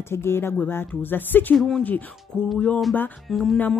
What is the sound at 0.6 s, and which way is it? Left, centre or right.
Speech, left.